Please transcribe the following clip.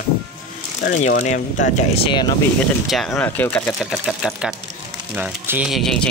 Rất là nhiều anh em chúng ta chạy xe nó bị cái tình trạng là kêu cạch cạch cạch cạch cạch cạch cạch.